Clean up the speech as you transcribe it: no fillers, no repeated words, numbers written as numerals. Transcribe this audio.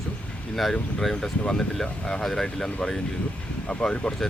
ഇന്നാരും driving ടെസ്റ്റിന് വന്നിട്ടില്ല, ഹാജരായിട്ടില്ല എന്ന് പറയുകയും ചെയ്തു. അപ്പോൾ അവർ കുറച്ച്